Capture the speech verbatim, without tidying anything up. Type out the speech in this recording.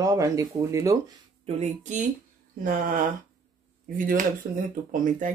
Alors bandeko, lelo toleki na video na biso ndenge toprometaki.